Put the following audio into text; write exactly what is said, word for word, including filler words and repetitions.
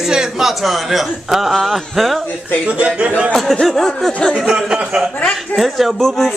Say it's my turn now. Uh-uh. Just taste that, you know. That's your boo-boo.